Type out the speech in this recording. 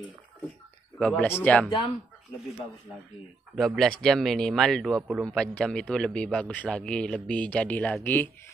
12 jam. Lebih bagus lagi. 12 jam minimal, 24 jam itu lebih bagus lagi, lebih jadi lagi.